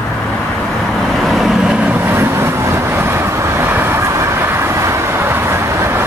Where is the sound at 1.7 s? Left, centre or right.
Right.